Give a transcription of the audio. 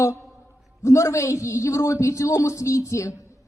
В Норвегії, Європі і цілому світі.